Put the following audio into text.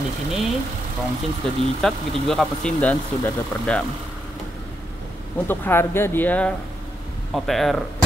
Di sini ruang mesin sudah dicat, begitu juga kap mesin dan sudah ada peredam. Untuk harga dia OTR.